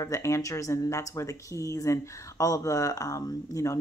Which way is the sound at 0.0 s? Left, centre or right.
Left.